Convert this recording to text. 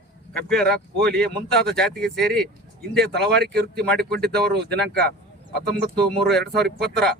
ಕಬ್ಬೇರ, ಕೋಲಿ ಮುಂತಾದ ಜಾತಿಗೆ ಸೇರಿ ಹಿಂದೆ ತಳವಾರಿಕೆ ವೃತ್ತಿ ಮಾಡಿಕೊಂಡಿದ್ದವರು ದಿನಾಂಕ 19/3/2020ರ.